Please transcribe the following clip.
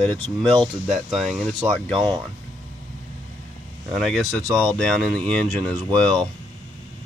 It's melted that thing and it's like gone. And I guess it's all down in the engine as well.